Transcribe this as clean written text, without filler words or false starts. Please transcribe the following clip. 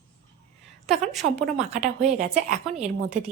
তখন সম্পূর্ণ মাখাটা হয়ে গেছে। এখন এর মধ্যে দিয়ে